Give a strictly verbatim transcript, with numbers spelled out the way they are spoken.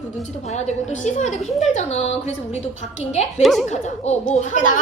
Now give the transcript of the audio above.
눈치도 봐야 되고 또 씻어야 되고 힘들잖아. 그래서 우리도 바뀐 게 외식하자. 어, 뭐 밖에.